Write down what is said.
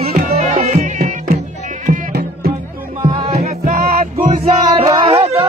तुम्हारे साथ गुजारा।